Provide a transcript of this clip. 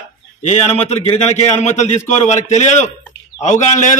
ఏ అనుమతులు గిరిజనకి ఏ అనుమతులు తీసుకోరు, వాళ్ళకి తెలియదు, అవగాహన లేదు.